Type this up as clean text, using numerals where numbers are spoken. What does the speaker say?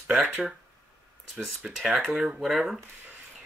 Spectacular, whatever.